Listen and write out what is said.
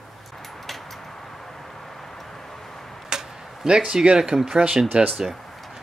Next, you get a compression tester.